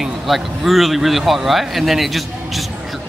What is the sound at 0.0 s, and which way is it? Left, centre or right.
Speech, centre.